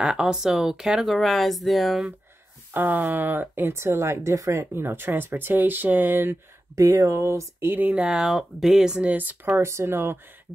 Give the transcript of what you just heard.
I also categorize them into like different, you know, transportation, bills, eating out, business, personal,